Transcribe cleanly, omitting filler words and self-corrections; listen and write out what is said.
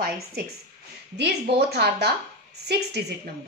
5, 6. These both are the 6 digit number.